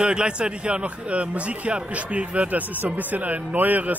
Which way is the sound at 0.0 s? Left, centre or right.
Right.